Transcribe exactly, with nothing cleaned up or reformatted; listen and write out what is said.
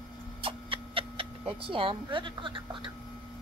Eu te amo.